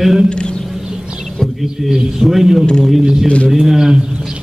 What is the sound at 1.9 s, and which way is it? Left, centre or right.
A man's voice, centre.